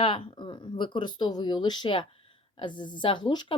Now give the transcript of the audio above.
Використовую лише з заглушками.